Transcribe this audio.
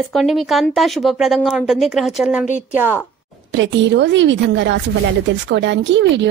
చేసుకోండి. మీకు అంతా శుభప్రదంగా ఉంటుంది గ్రహచలనం రీత్యా. ప్రతిరోజు ఈ విధంగా రాశి ఫలాలు తెలుసుకోవడానికి వీడియో.